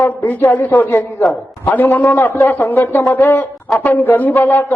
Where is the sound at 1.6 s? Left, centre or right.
Left.